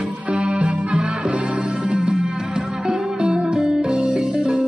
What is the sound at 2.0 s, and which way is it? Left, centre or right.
Music, centre.